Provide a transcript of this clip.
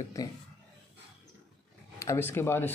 सकते हैं। अब इसके बाद।